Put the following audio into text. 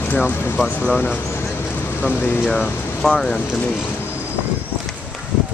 Triumph in Barcelona from the far end to me.